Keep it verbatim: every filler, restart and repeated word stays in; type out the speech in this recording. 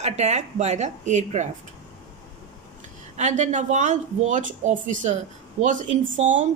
Attack by the aircraft. And the naval watch officer was informed.